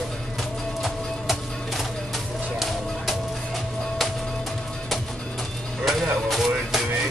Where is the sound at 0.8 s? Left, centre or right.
Centre.